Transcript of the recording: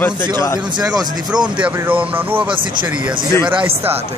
Festeggiare. Denunzio una cosa, di fronte aprirò una nuova pasticceria, si chiamerà Estate.